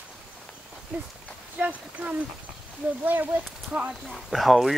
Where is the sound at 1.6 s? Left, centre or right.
Right.